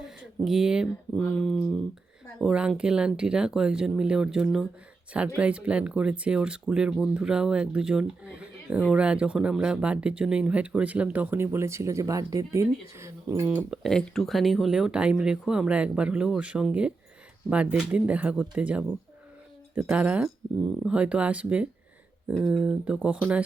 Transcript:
গিয়ে ওর আঙ্কেল আন্টিরা কয়েকজন মিলে ওর জন্য সারপ্রাইজ প্ল্যান করেছে। ওর স্কুলের বন্ধুরাও এক দুজন, ওরা যখন আমরা বার্থডের জন্য ইনভাইট করেছিলাম তখনই বলেছিল যে বার্থডের দিন একটুখানি হলেও টাইম রেখো, আমরা একবার হলেও ওর সঙ্গে বার্থডের দিন দেখা করতে যাব। তো তারা হয়তো আসবে, তো কখন।